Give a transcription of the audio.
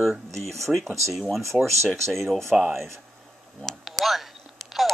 The frequency 146805. 1 1 4.